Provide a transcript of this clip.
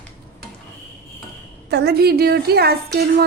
তাহলে ভিডিওটি আজকের।